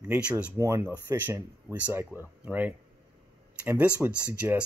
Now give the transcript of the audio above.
Nature is one efficient recycler, right? And this would suggest